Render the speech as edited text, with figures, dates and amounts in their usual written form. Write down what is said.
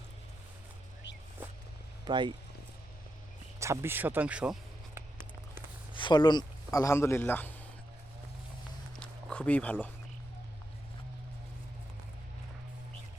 প্রায় 26% ফলন আলহামদুলিল্লাহ খুবই ভালো।